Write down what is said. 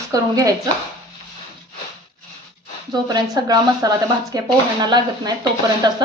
करून घ्यायचं. जोपर्यंत सगळा मसाला त्या भाजक्या पोह्यांना लागत नाही तोपर्यंत असं.